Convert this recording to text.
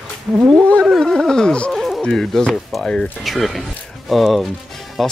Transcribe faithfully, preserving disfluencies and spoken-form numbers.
What are those? Dude, those are fire. Tripping. Um,